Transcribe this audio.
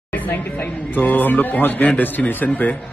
तो हम लोग पहुंच गए हैं डेस्टिनेशन पे।